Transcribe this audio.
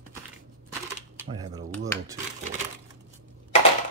Might have it a little too full.